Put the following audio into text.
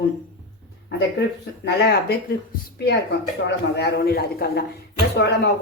அந்த கிரிப்ஸ் நல்லா அப்படியே கிறிஸ்பியாக இருக்கும் சோள மாவு, வேறு ஒன்றும் இல்லை. அதுக்காக தான் இந்த சோள மாவு.